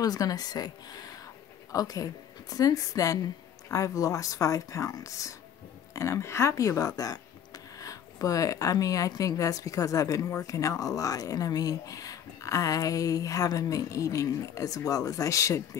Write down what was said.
Was gonna say, okay, since then I've lost 5 pounds and I'm happy about that. But I mean, I think that's because I've been working out a lot, and I mean, I haven't been eating as well as I should be.